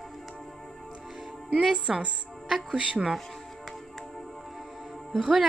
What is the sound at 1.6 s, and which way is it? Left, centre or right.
Speech, right.